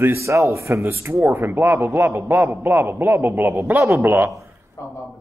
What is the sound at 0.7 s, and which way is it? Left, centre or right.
A man's voice, right.